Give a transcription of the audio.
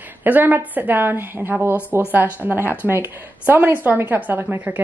This is where I'm about to sit down and have a little school sesh, and then I have to make so many Stormy cups. I have like my Cricut.